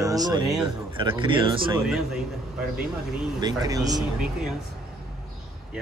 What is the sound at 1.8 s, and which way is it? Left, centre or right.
Speech, centre.